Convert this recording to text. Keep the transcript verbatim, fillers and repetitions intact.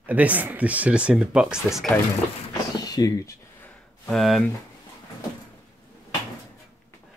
This, this should have seen the box this came in. It's huge. Um,